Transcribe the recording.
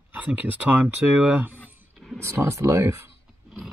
I think it's time to slice the loaf.